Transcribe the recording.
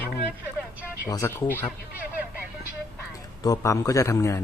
รอสักครู่ครับ ตัวปั๊มก็จะทำงาน